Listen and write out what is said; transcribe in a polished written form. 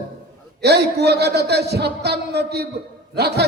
এই কুয়াকাটাতে 57টি রাখা।